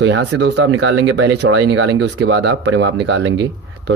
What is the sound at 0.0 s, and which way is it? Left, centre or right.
Speech, right.